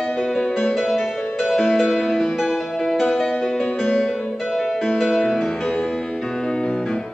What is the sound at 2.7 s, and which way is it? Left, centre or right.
Music, centre.